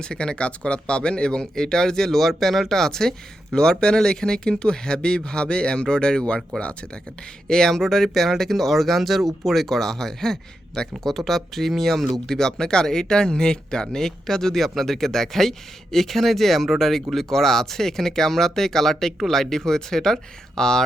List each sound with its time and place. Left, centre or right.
0.0 s speech: left
1.5 s speech: centre
2.1 s speech: centre; by 6.3 s left
6.6 s speech: left
7.4 s speech: centre
12.2 s speech: centre